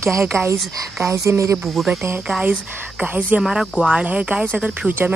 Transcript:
क्या है guys? Guys ये मेरे बुबू बैठे हैं गाइस। गाइस ये हमारा ग्वाड़ है गाइस। अगर फ्यूचर में।